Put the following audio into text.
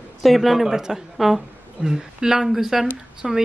Det blir nog bättre. Ja. Langosen som vi